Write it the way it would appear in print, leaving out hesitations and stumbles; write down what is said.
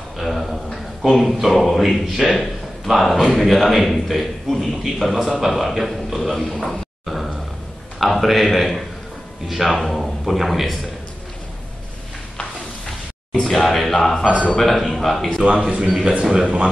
Contro legge vadano immediatamente puniti per la salvaguardia appunto della vita umana. A breve, diciamo, poniamo in essere. Iniziare la fase operativa che anche su indicazione del comando.